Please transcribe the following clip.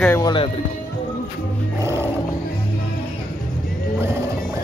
Cable eléctrico.